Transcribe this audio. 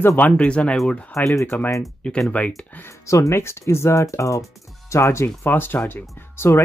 The one reason I would highly recommend you can wait. So next is that charging, fast charging. So right